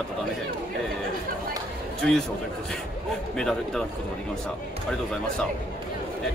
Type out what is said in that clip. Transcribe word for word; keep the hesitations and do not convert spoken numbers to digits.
ったため、えー、準優勝ということでメダルいただくことができました。ありがとうございました。え。